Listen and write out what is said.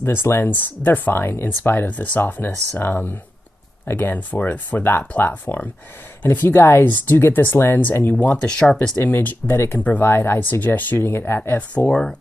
This lens, they're fine in spite of the softness, again, for that platform. And if you guys do get this lens and you want the sharpest image that it can provide, I'd suggest shooting it at f4.